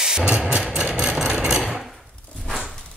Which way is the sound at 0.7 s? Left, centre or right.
Right.